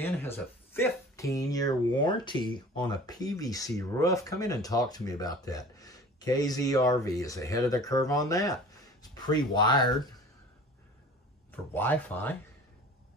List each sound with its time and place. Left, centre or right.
0.0 s speech: centre
11.5 s speech: centre